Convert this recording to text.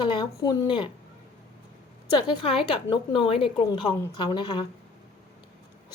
แล้วคุณเนี่ย จะคล้ายๆกับนกน้อยในกรงทองของเขานะคะ